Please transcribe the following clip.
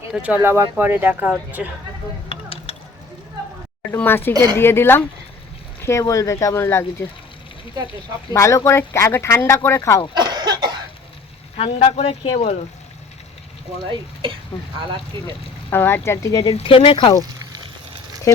তো চলো আবার পরে দেখা হচ্ছে। একটু মাসিকে দিয়ে দিলাম, খেয়ে বলবে কেমন লাগছে। ঠিক আছে, সব। ভালো করে আগে ঠান্ডা করে খাও, ঠান্ডা করে খেয়ে বলো। গলায় আটকে গেছে। ও আচ্ছা ঠিক আছে, থেমে খাও।